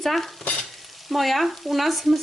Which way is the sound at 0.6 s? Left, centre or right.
Centre.